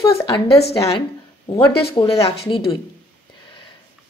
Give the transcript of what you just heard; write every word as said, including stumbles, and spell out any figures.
First understand what this code is actually doing.